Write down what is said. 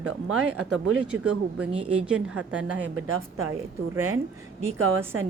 My atau boleh juga hubungi ejen hartanah yang berdaftar iaitu REN di kawasan.